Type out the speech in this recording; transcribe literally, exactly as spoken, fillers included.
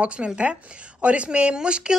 Box मिलता है और इसमें मुश्किल।